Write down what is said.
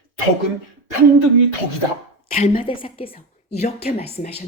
덕은 평등이 덕이다. 달마대사께서 이렇게 말씀하셨.